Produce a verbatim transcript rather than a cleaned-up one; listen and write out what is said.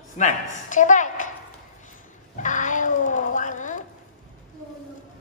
Snacks. Tonight, I want.